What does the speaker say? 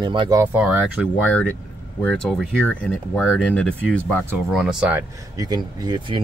In my Golf R, I actually wired it where it's over here, and it wired into the fuse box over on the side. You can, if you